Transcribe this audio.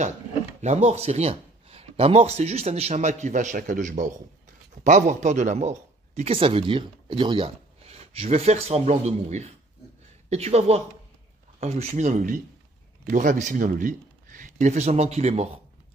La mort, c'est rien. La mort, c'est juste un neshama qui va chez Akadosh Baruch Hu. Faut pas avoir peur de la mort. Il dit, qu'est-ce que ça veut dire? Il dit, regarde, je vais faire semblant de mourir et tu vas voir. Alors, je me suis mis dans le lit. Le Rav s'est mis dans le lit. Il a fait semblant qu'il est mort.